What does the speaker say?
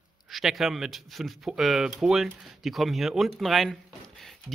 Stecker mit 5 Polen, die kommen hier unten rein.